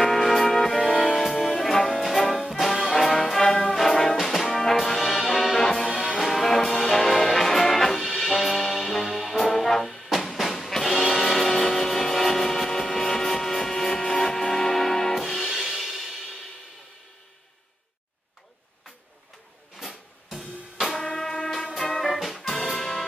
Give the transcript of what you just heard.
(no speech)